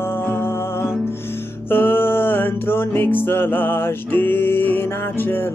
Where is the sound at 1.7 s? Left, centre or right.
Left.